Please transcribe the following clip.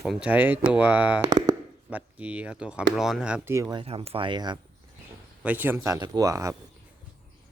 ผมใช้ตัว บัตรกีครับตัวความร้อนนะครับ ที่ไว้ทำไฟครับ ไว้เชื่อมสารตะกั่วครับ